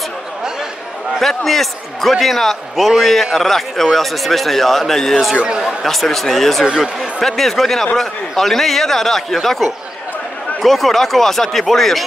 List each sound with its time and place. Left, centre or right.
1.2 s speech: centre
5.3 s speech: right
5.9 s speech: centre